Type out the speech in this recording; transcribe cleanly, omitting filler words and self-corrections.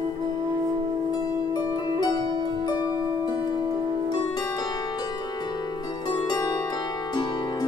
(no speech)